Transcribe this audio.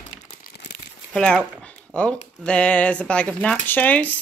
Pull out. Oh, there's a bag of nachos.